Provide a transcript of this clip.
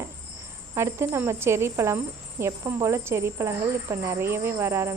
அடுத்து நம்ம செரி பழம், எப்பவும் போல் செரி பழங்கள் இப்போ நிறையவே வர.